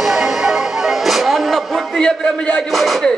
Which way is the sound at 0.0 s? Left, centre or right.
Centre.